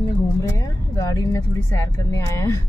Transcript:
में घूम रहे हैं, गाड़ी में थोड़ी सैर करने आए हैं।